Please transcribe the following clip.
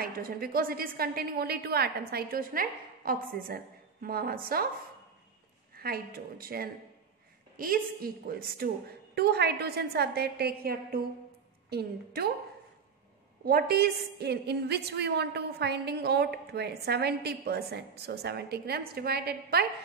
Hydrogen, because it is containing only two atoms, hydrogen and oxygen. Mass of hydrogen is equals to 2 hydrogens are there, take here 2 into what is in which we want to finding out 70%. So 70 grams divided by